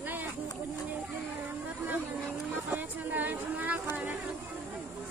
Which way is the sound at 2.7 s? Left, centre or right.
Right.